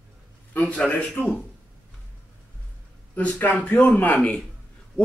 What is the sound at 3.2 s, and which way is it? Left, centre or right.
A man's voice, left.